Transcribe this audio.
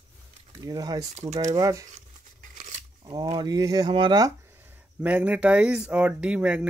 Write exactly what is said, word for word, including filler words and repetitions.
ये रहा screw driver और ये है हमारा मैग्नेटाइज और डी मैग्नेटाइज।